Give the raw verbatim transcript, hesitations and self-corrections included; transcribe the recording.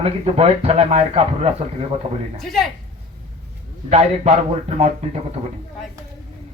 আমি কিন্তু বয়ের ঠেলায় মায়ের কাপড়ের আসল থেকে কথা বলি না, ডাইরেক্ট বারো ভোল্টের মাউথ কথা বলি।